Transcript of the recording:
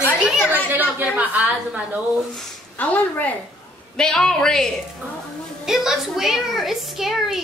I feel like they don't get in my eyes and my nose. I want red. They all red. It looks weird. It's scary.